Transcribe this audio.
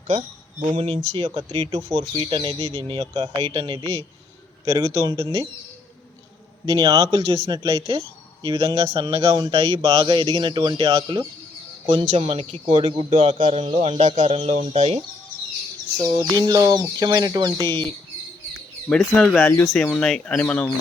భూమి నుంచి ఒక 3 to 4 feet అనేది దీని యొక్క హైట్ అనేది పెరుగుతూ ఉంటుంది. దీని ఆకులు చూసినట్లయితే ఈ విధంగా సన్నగా ఉంటాయి. బాగా ఎదిగినటువంటి ఆకులు కొంచెం మనకి కోడిగుడ్డు ఆకారంలో, అండాకారంలో ఉంటాయి. సో దీనిలో ముఖ్యమైనటువంటి మెడిసినల్ వాల్యూస్ ఏమున్నాయి అని మనం